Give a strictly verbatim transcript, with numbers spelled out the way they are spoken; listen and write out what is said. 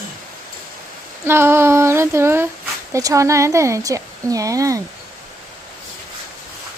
Nó nó từ để cho nó để chị nhẹ này.